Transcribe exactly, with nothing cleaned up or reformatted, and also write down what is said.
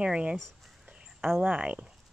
Harrius alike.